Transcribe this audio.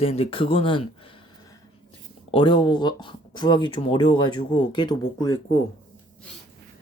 되는데 그거는 구하기 좀 어려워가지고 걔도 못 구했고.